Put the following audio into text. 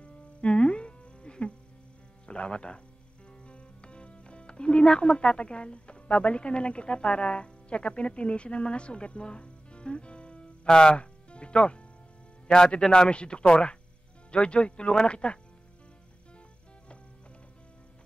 Hmm? Salamat ah. Hindi na ako magtatagal. Babalikan na lang kita para check upin at linisin ang mga sugat mo. Ah, Victor, ihahatid na namin si Doktora. Joy, Joy, tulungan na kita.